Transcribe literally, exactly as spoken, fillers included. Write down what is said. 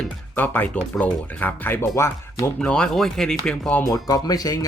ก็ไปตัว Pro นะครับ ใครบอกว่างบน้อย โอ้ยแค่นี้เพียงพอโหมดกอล์ฟไม่ใช้งาน